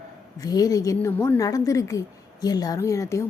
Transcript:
வேற என்னமோ நடந்திருக்கு. எல்லாரும் என்னத்தையும்.